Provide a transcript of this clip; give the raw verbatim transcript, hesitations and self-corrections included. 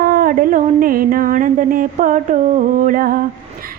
લાડલો ને નણંદને પટોળા.